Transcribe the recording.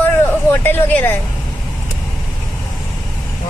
Hotel वगैरह है।